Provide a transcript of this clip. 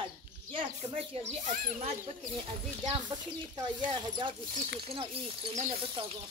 یه کمک از این اتیمت بکنی، از این دم بکنی تا یه هداد چیزی کنه این خونه بسازم.